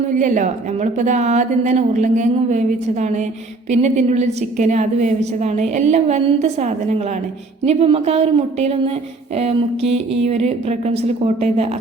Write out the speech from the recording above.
ഇല്ലല്ലോ. നമ്മളിപ്പോൾ ഇത് ആദ്യം തന്നെ ഉരുളൻകിഴങ്ങും വേവിച്ചതാണ്, പിന്നെ ഇതിന്റെ ഉള്ളിൽ ചിക്കന് അത് വേവിച്ചതാണ്, എല്ലാം വെന്ത സാധനങ്ങളാണ്. ഇനിയിപ്പോൾ നമുക്ക് ആ ഒരു മുട്ടയിലൊന്ന് മുക്കി ഈ ഒരു ബ്രെഡ് ക്രംസിൽ കോട്ട് ചെയ്ത്.